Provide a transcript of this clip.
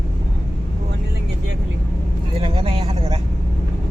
हो, निलंग्यात या खाली. निलंगा नाही, हातगडा.